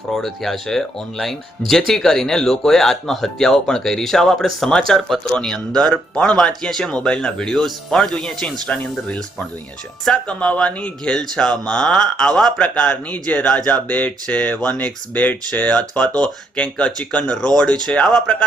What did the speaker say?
Fraud થયા છે online, જેથી કરીને લોકોએ આત્મહત્યાઓ પણ કરી છે. આવા આપણે સમાચાર પત્રોની અંદર પણ વાંચીએ છીએ, મોબાઈલના વિડીયોઝ પણ જોઈએ છીએ, ઇન્સ્ટાની અંદર રીલ્સ પણ જોઈએ છીએ. પૈસા કમાવાની ઘેલછામાં આવા પ્રકારની જે રાજા બેટ છે, 1xBet છે અથવા તો કંઈક ચિકન રોડ છે, આવા પ્રકાર.